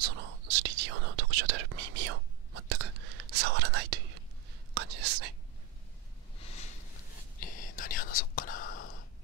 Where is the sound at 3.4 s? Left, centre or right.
Right.